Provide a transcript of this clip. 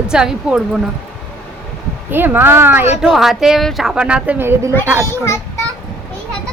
বলছে আমি পরবো না। এ মা, এটো হাতে সাবান হাতে মেরে দিল ঠাস করে। এই হাতটা।